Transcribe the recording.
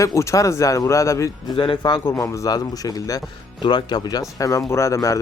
Uçarız yani. Buraya da bir düzenek falan kurmamız lazım. Bu şekilde durak yapacağız. Hemen buraya da merdiven.